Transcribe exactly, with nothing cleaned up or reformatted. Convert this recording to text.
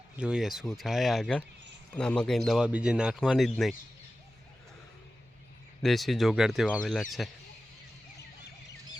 જોઈએ શું થાય આગળ. પણ આમાં કંઈ દવા બીજી નાખવાની જ નહીં, દેશી જોગાડથી વાવેલા છે.